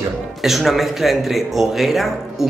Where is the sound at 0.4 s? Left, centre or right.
Centre.